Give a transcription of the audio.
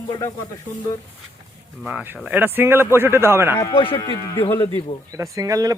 কম্বলটাও কত সুন্দর। মাশাআল্লাহ, এটা সিঙ্গেলে 65 তে হবে না? হ্যাঁ, 65 হলে দিব। এটা সিঙ্গেল নিলে।